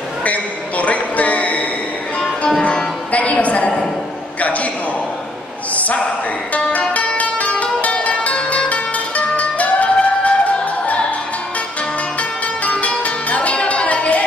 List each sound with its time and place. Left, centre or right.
0.2 s a sound: left
3.1 s music: left
4.4 s a sound: left
7.2 s zither: left
9.4 s music: left
12.2 s music: left